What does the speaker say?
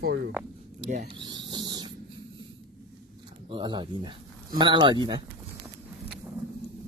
For you. Yeah. เอออร่อยดีนะ มันอร่อยดีนะ